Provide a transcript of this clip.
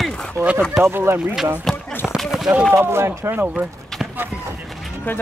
Well, that's a double M rebound. That's a double M turnover.